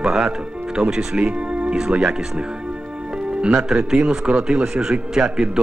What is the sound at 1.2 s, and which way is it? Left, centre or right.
Music, right.